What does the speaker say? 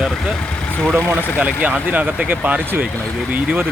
ചേർത്ത് സൂഡോമോണസ് കലക്കി അതിനകത്തേക്ക് പറിച്ച് വയ്ക്കണം. ഇതൊരു 20